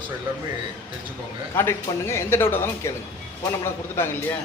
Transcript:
So எல்லாருமே தெரிஞ்சுக்கோங்க. Contact பண்ணுங்கள். எந்த டவுட்டாக இருந்தாலும் கேளுங்க. ஃபோன் நம்பர்லாம் கொடுத்துட்டாங்க இல்லையா?